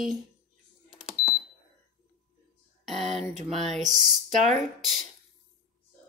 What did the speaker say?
And my start.